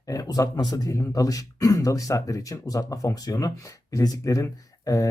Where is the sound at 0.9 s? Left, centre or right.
Left.